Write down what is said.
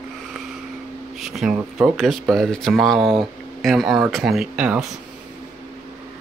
Just can't focus, but it's a model MR20F.